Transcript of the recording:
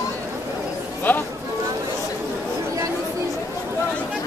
Va.